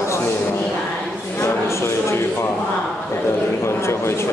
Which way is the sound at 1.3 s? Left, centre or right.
Left.